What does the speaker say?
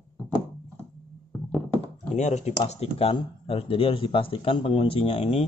Ini harus dipastikan, harus dipastikan penguncinya ini.